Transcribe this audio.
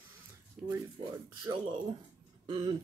Ready for a Jello.